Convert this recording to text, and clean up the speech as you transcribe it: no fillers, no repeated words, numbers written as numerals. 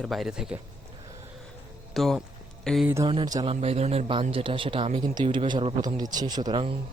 বাইরে থেকে। তো এই ধরনের চালান বা এই ধরনের বান যেটা, সেটা আমি কিন্তু ইউটিউবে সর্বপ্রথম দিচ্ছি। সুতরাং